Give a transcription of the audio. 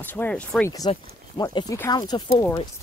I swear it's 3, because if you count to 4, it's